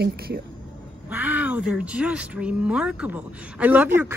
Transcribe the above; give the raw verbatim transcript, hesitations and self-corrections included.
Thank you. Wow, they're just remarkable. I love your